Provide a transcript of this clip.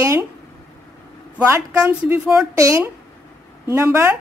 10. What comes before 10? Number?